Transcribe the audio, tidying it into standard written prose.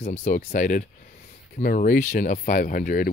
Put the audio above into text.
Because I'm so excited. Commemoration of 500.